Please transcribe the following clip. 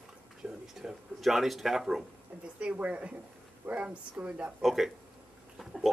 Johnny's Tap Room. Johnny's Tap Room. And they see where I'm screwed up. Okay. Well,